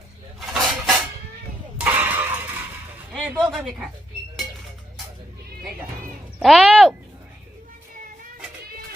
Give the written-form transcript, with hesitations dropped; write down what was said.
ए, दोघं बी खा. नाही का? औ.